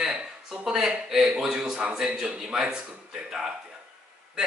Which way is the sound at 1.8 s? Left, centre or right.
Centre.